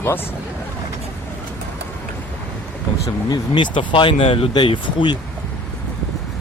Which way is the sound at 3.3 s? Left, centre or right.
Left.